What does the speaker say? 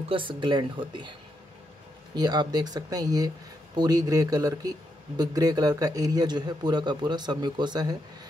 Mucus gland होती है। ये आप देख सकते हैं, ये पूरी ग्रे कलर की, ग्रे कलर का एरिया जो है पूरा का पूरा सबम्यूकोसा है।